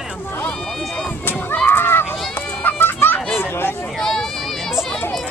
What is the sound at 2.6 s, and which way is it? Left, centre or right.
Children playing, left.